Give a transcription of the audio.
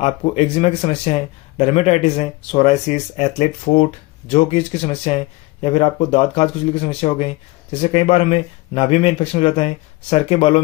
आपको एक्जिमा की समस्या है, डर्मेटाइटिस है, psoriasis, athlete foot, जोकीज की समस्या है, या फिर आपको दांत खाज खुजली की समस्या हो गई। जैसे कई बार हमें नाभि में इन्फेक्शन हो जाता है, सर के बालों।